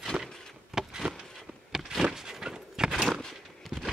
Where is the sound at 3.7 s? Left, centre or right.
Centre.